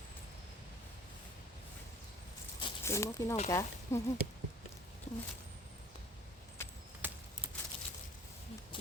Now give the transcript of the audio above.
เห็นบ่พี่น้องจ๋า